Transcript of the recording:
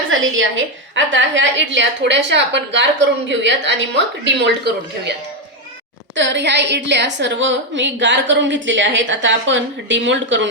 झालेली आहे. आता ह्या इडल्या थोड्याशा आपण गार करून घेऊयात आणि मग डिमोल्ड करून घेऊयात. तर ह्या इडल्या सर्व मी गार करून घेतलेल्या आहेत. आता आपण डिमोल्ड करून.